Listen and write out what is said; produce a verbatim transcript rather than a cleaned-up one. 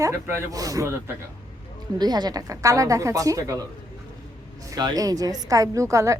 এটা প্রাইস পড়বে দু হাজার টাকা। দুই হাজার টাকা। কালার দেখাচ্ছি। পাঁচটা কালার। স্কাই। এই যে sky blue colour.